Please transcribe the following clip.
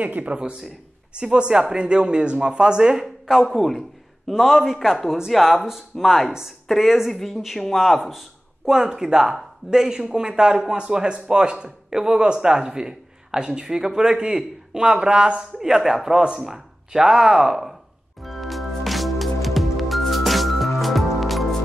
Aqui para você. Se você aprendeu mesmo a fazer, calcule 9 quatorze avos mais 13 21 avos. Quanto que dá? Deixe um comentário com a sua resposta. Eu vou gostar de ver. A gente fica por aqui. Um abraço e até a próxima. Tchau!